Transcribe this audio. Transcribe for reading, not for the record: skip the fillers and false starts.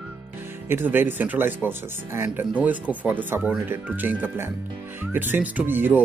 It is a very centralized process and no scope for the subordinate to change the plan. It seems to be